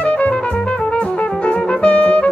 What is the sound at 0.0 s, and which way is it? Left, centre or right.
Music, left.